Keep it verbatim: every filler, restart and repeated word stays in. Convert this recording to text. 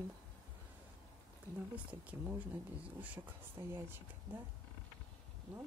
На выставке можно без ушек стоячек, да? Но.